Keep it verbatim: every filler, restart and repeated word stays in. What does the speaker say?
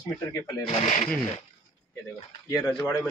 Metre के flare वाले pieces है। ये देखो, ये रजवाड़े में।